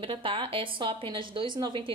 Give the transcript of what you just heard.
Tá? É só apenas R$ 2,99.